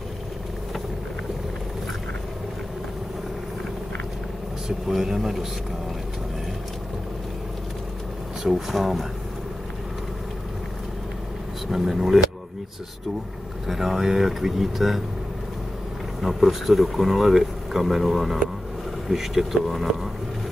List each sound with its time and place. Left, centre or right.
4.6 s speech: centre
8.5 s speech: centre
11.6 s speech: centre
13.7 s speech: centre
16.2 s speech: centre